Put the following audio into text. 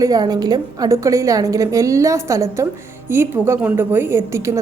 ാണെങ്കിലും അടുക്കളയിലാണെങ്കിലും എല്ലാ സ്ഥലത്തും ഈ പുക കൊണ്ടുപോയി എത്തിക്കുന്ന.